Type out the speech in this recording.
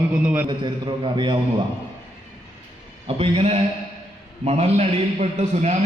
കുന്ന് ചരിത്രമൊക്കെ അറിയാവുന്നതാണ്. അപ്പൊ ഇങ്ങനെ മണലിനടിയിൽപ്പെട്ട് സുനാമി.